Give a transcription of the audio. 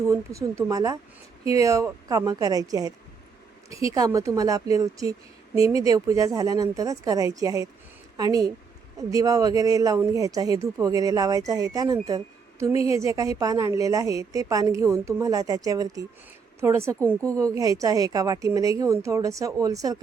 धुवून पुसून तुम्हाला ही कामं करायची आहेत. ही कामं तुम्हाला आपली रोजची नेहमी देवपूजा झाल्यानंतरच करायची आहेत. आणि दिवा वगैरे लावून घ्यायचा आहे, धूप वगैरे लावायचं आहे. त्यानंतर तुम्ही हे जे काही पान आणलेलं आहे ते पान घेऊन तुम्हाला त्याच्यावरती थोडंसं कुंकू घ्यायचं आहे, एका वाटीमध्ये घेऊन थोडंसं ओलसर.